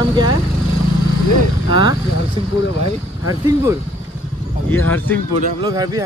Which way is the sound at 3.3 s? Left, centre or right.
Centre.